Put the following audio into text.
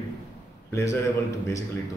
pleasurable to basically to.